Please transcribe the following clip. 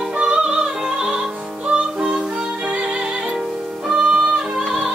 ほらどこかで。ほら。